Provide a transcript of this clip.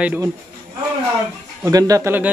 Doon. Maganda talaga.